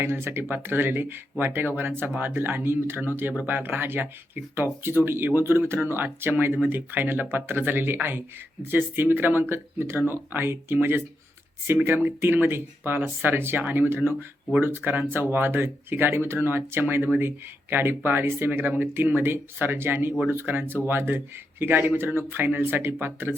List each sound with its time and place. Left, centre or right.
0.0 s speech: right
12.0 s speech: right